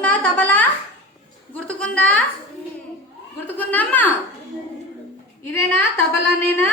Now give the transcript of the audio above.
తబలా గుర్తుకుందా? గుర్తుకుందమ్మా? ఇదేనా తబలానేనా?